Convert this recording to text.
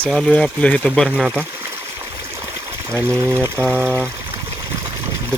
चालू आहे आपलं इथं भरणं आता. आणि आता.